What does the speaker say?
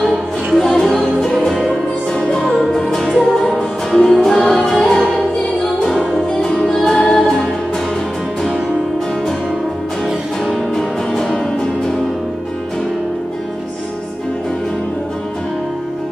Got your freedom is an open door. You are everything I want and more.